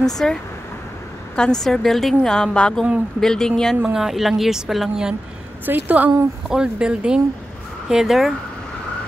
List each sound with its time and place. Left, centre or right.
0.0 s a woman's voice: centre
3.9 s speech: centre
5.7 s a woman's voice: right; by 8.4 s centre